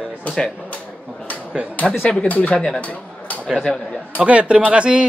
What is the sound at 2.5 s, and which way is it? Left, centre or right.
Speech, centre.